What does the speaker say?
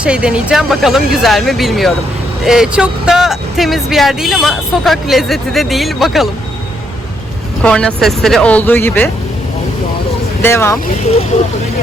Şey deneyeceğim, bakalım güzel mi bilmiyorum. Çok da temiz bir yer değil ama sokak lezzeti de değil, bakalım. Korna sesleri olduğu gibi. Devam.